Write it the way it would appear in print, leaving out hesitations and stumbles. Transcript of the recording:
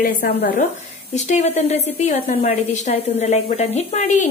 ಸಾಂಬಾರು. ಇಷ್ಟೇ ಇವತ್ತಿನ ರೆಸಿಪಿ. ಇವತ್ತು ನಾನು ಮಾಡಿದ್ದು ಇಷ್ಟ ಆಯ್ತು ಅಂದ್ರೆ like button hit ಮಾಡಿ.